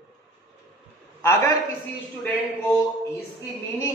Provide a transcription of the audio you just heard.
अगर किसी स्टूडेंट को इसकी मीनिंग।